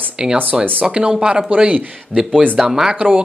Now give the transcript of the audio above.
em ações. Só que não para por aí. Depois da macro.